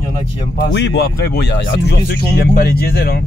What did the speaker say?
Il y en a qui aiment pas. Oui, bon après, bon, il y a toujours ceux qui aiment pas les diesels. Hein.